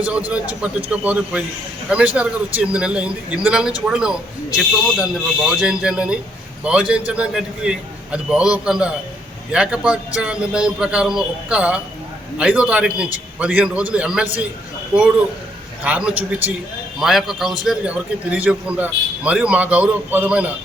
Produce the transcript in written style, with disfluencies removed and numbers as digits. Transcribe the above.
సంవత్సరం నుంచి పట్టించుకోకపోతే పోయి కమిషనర్ గారు వచ్చి 8 నెలలు అయింది. 8 నెలల నుంచి కూడా మేము చెప్పాము దాన్ని బాగు చేయించండి అని. బాగు చేయించడానికి అది బాగోకుండా ఏకపక్ష నిర్ణయం ప్రకారం ఒక్క 5వ తారీఖు నుంచి 15 రోజులు ఎమ్మెల్సీ కోడ్ కారణం చూపించి మా యొక్క కౌన్సిలర్ ఎవరికి తెలియజేయకుండా మరియు మా గౌరవప్రదమైన.